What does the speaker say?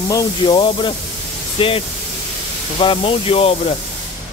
Mão de obra, certo? Para mão de obra.